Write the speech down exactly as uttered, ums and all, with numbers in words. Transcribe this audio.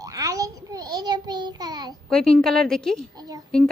আর এই যে pink colour. কই পিঙ্ক কালার দেখি। এই যে। পিঙ্ক।